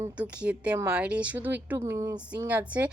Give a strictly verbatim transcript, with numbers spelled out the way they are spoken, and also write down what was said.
কিন্তু খেতে মাইরে, শুধু একটু মিসিং আছে।